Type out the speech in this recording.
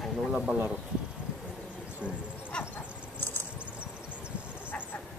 Una bella ballarò. Sì.